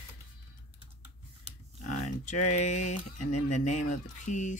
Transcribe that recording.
Andre, and then the name of the piece.